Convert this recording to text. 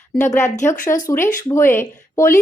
नगराध्यक्ष सुरेश भोये, पोलीस.